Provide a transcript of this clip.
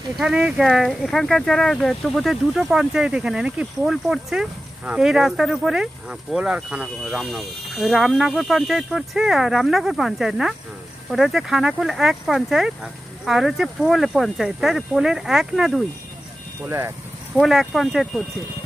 এখানে এখানকার যারা, তো বোধহয় দুটো পঞ্চায়েত এখানে নাকি পোল পড়ছে এই রাস্তার উপরে? হ্যাঁ, পোল আর খানা রামনগর। রামনগর পঞ্চায়েত পড়ছে, আর রামনগর পঞ্চায়েত না, ওটা হচ্ছে খানাকুল এক পঞ্চায়েত, আর হচ্ছে পোল পঞ্চায়েত। তাই পোলের এক না দুই? পোলে এক। পোল এক পঞ্চায়েত পড়ছে।